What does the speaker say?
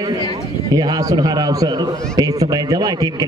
यहाँ सुनहरा अवसर इस समय जवाई टीम के।